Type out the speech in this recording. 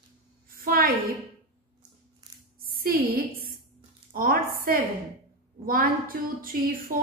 5, 6 or 7. 1, 2, 3, 4.